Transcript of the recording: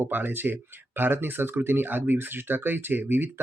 પાળે છે. ભારતની સંસ્કૃતિની આગવી વિશેષતા કઈ છે? વિવિધતા.